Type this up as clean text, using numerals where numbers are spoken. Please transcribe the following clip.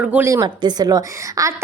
গুলি মারতেছিল। আর।